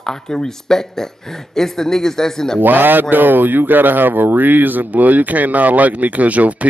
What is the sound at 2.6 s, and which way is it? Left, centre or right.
Speech, right.